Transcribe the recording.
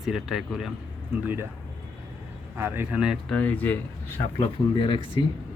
একটা অ্যাকোয়ারিয়াম দুইটা। আর এখানে একটা এই যে শাপলা ফুল দিয়ে রাখছি।